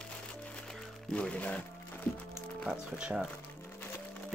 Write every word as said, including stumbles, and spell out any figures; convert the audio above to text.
You already know. That's for chat.